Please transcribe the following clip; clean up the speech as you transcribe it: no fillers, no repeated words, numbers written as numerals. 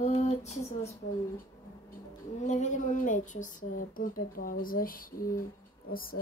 Ce să vă spun? Ne vedem în meci, o să pun pe pauză și o să